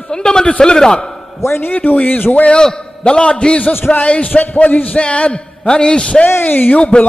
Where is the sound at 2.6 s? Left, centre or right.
Left.